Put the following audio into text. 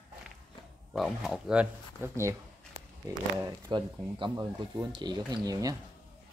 và ủng hộ kênh rất nhiều. Thì kênh cũng cảm ơn cô chú anh chị rất là nhiều nhé.